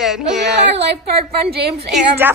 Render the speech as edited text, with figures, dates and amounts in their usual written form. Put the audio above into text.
This is our lifeguard friend, James. He's